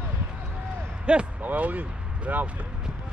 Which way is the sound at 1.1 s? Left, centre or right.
Right.